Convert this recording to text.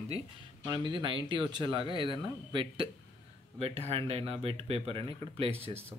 మనం ఇది 90 వచ్చేలాగా ఏదైనా వెట్ హ్యాండ్ అయినా వెట్ పేపర్ అయినా ఇక్కడ ప్లేస్ చేస్తాం.